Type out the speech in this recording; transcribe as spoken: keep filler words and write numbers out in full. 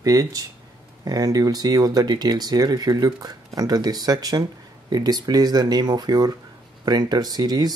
page and you will see all the details here. If you look under this section, it displays the name of your printer series.